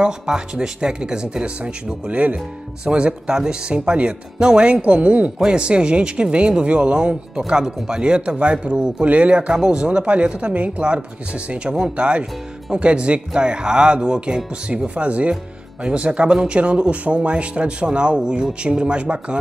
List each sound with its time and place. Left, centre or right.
0.0 s speech: right
9.5 s speech: centre
15.0 s speech: right